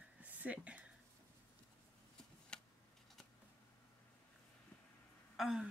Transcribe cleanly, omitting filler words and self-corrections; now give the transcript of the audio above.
Sit. Oh.